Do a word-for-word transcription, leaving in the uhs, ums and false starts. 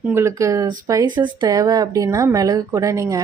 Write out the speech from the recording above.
உங்களுக்கு ஸ்பைசஸ் தேவை அப்படின்னா மிளகு கூட நீங்கள்.